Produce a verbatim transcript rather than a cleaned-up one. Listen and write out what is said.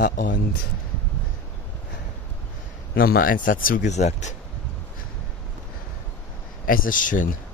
Und nochmal eins dazu gesagt. Es ist schön.